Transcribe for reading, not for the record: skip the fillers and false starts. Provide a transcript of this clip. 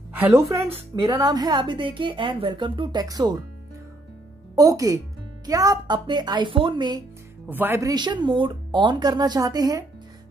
Hello friends, मेरा नाम है आबिद एके and welcome to टेक्सोर। Okay, क्या आप अपने आईफोन में vibration mode on करना चाहते हैं?